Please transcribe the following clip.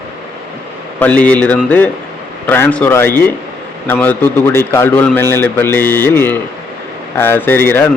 பள்ளியிலிருந்து டிரான்ஸ்ஃபர் ஆகி நமது தூத்துக்குடி கால்டுவெல் மேல்நிலைப் பள்ளியில் சேர்கிறார்.